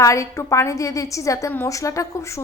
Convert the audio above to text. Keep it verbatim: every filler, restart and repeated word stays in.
আর একটু পানি দিয়ে দিচ্ছি যাতে মশলাটা খুব।